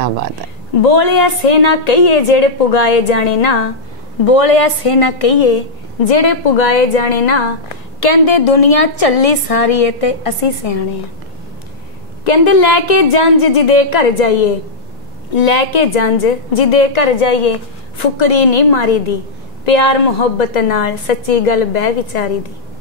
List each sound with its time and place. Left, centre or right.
0.8 s a woman's voice: left
8.0 s a woman's voice: left
12.3 s a woman's voice: left